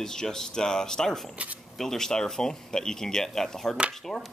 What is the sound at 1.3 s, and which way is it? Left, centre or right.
Speech, right.